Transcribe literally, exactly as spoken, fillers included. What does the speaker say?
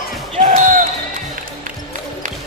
Yeah!